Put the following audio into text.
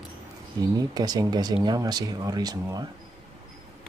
Ini casing-casingnya masih ori semua.